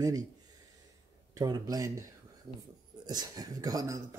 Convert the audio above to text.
Many trying to blend. We've got another.